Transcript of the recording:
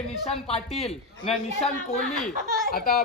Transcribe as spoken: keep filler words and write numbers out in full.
निशांत पाटील ना निशांत कोहली आता.